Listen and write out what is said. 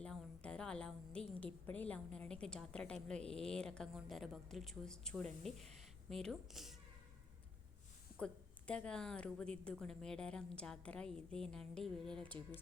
ఎలా ఉంటారో అలా ఉంది. ఇంక ఇప్పుడే ఇలా ఉన్నారంటే ఇంకా జాతర టైంలో ఏ రకంగా ఉంటారో భక్తులు చూడండి మీరు. కొత్తగా రూపుదిద్దుకున్న మేడారం జాతర ఇదేనండి. వీడియోలో చూపిస్తాను.